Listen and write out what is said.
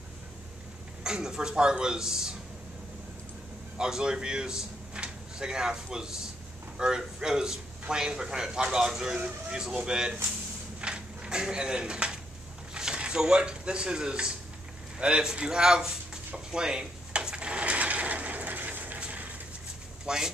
The first part was auxiliary views. Second half was, or it was planes, but kind of talked about auxiliary views a little bit. And then, so what this is, is that if you have a plane,